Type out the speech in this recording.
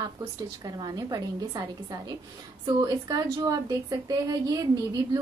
आपको स्टिच करवाने पड़ेंगे सारे के सारे। सो इसका जो आप देख सकते हैं ये नेवी ब्लू।